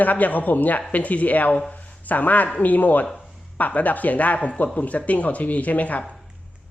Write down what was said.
นะครับ อย่างของผมเนี่ยเป็น TCL สามารถมีโหมดปรับระดับเสียงได้ ผมกดปุ่ม setting ของทีวีใช่ไหมครับ